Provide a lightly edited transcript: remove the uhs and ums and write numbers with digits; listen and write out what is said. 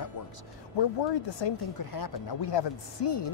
Networks. We're worried the same thing could happen. Now, we haven't seen.